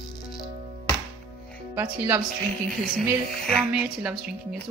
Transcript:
But he loves drinking his milk from it, he loves drinking his